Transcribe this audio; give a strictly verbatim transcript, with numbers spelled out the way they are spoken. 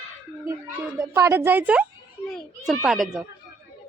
एक, पाण्यात जायचं? चल, पाण्यात जाऊ.